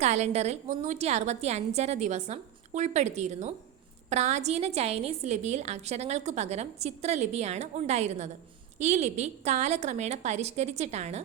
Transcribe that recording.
കലണ്ടറിൽ 365.5 ദിവസം ഉൾപ്പെടുത്തിയിരുന്നു. പ്രാചീന ചൈനീസ് ലിപിയിൽ അക്ഷരങ്ങൾക്ക് പകരം ചിത്രലിപിയാണ് ഉണ്ടായിരുന്നത്. ഈ ലിപി കാലക്രമേണ പരിഷ്കരിച്ചിട്ടാണ്.